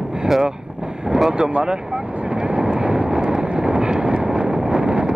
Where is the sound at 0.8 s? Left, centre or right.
Right.